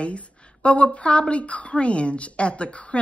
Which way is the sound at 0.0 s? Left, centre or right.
Left.